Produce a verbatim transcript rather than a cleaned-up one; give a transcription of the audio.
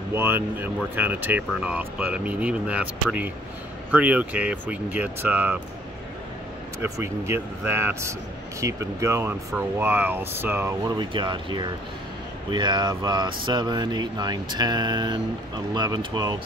One, and we're kind of tapering off, but I mean, even that's pretty, pretty okay if we can get, uh, if we can get that keeping going for a while. So what do we got here? We have uh, seven, eight, nine, ten, eleven, twelve,